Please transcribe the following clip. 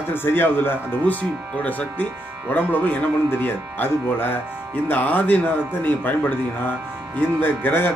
சரியாகுதுல, அந்த ஊசியோட சக்தி உடம்புல போய் என்ன பண்ணுன்னு தெரியாது. அதுபோல் இந்த ஆதிநாதத்தை நீங்கள் பயன்படுத்திங்கன்னா இந்த கிரக